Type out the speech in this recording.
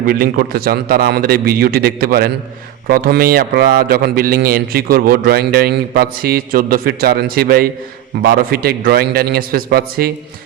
Building করতে চান তারা আমাদের এই ভিডিওটি দেখতে পারেন। প্রথমেই আপনারা যখন বিল্ডিংয়ে এন্ট্রি করব, ড্রয়িং ডাইনিং পাচ্ছি 14 fit 4 inch by 12 ফিটের drawing dining space পাচ্ছি।